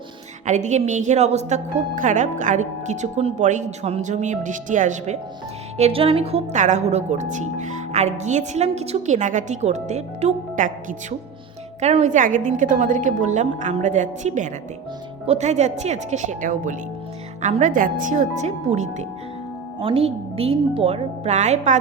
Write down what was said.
আর এদিকে মেঘের অবস্থা খুব খারাপ, আর কিছুক্ষণ পরেই ঝমঝমিয়ে বৃষ্টি আসবে, এর জন্য আমি খুব তাড়াহুড়ো করছি। আর গিয়েছিলাম কিছু কেনাকাটি করতে, টুকটাক কিছু, কারণ ওই যে আগের দিনকে তোমাদেরকে বললাম আমরা যাচ্ছি বেড়াতে। কোথায় যাচ্ছি আজকে সেটাও বলি। আমরা যাচ্ছি হচ্ছে পুরীতে। অনেক দিন পর, প্রায় 5